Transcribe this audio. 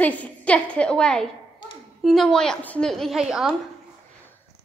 Stacey, get it away. You know I absolutely hate them.